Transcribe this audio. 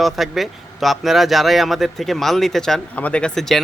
থাকবে। তো আপনারা যারাই আমাদের থেকে মাল নিতে চান, আমাদের কাছে।